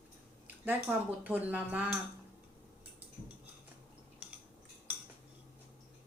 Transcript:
ได้ความอดทนมามาก